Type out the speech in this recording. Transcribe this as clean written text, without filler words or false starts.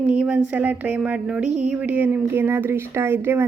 ನೀವೊಂದ್ಸಲ try ಮಾಡಿ ನೋಡಿ. ಈ ವಿಡಿಯೋ ನಿಮ್ಗೆ ಏನಾದರೂ ಇಷ್ಟ ಇದ್ದರೆ.